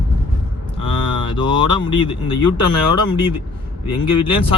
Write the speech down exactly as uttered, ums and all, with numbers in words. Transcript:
இதோட முடியுது, இந்த யூட்டர்னோட முடியுது. இது எங்கள் வீட்லேயும்.